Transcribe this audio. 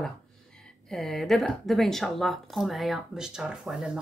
دابا ان شاء الله بقاو معايا باش تعرفوا على.